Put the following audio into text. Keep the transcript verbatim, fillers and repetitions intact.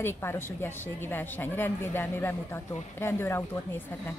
Kerékpáros ügyességi verseny, rendvédelmi bemutató, rendőrautót nézhetnek.